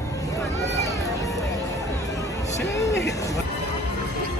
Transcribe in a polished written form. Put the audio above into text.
Shit.